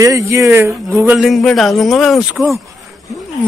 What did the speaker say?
ये Google link में डालूंगा मैं उसको।